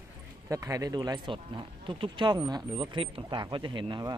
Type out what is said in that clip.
ถ้าใครได้ดูไลฟ์สดนะฮะทุก ๆ ช่องนะฮะหรือว่าคลิปต่างๆ ก็จะเห็นนะว่า